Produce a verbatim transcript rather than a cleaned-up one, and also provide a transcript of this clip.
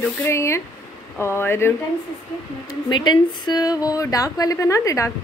रुक रही हैं और मिटन्स वो डार्क वाले पहना दे, डार्क।